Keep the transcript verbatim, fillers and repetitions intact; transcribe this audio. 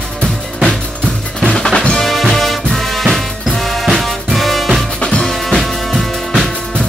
(no speech)